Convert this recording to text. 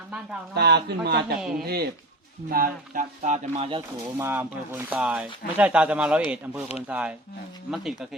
บ้านเราเนาะ ตาขึ้นมาจากกรุงเทพ ตาจะมายโสมาอำเภอโพนทราย ไม่ใช่ตาจะมาร้อยเอ็ดอำเภอโพนทราย มันติดกับเขต